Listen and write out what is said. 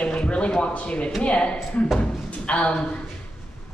We really want to admit.